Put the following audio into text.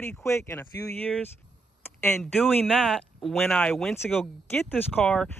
Quick in a few years. And doing that, when I went to go get this car,